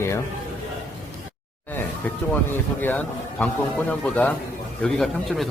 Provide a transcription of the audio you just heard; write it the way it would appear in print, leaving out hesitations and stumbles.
네, 백종원이 소개한 방콕 꼬념보다 여기가 평점이 더